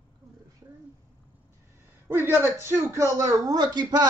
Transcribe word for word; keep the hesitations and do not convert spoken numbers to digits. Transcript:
We've got a two-color rookie patch.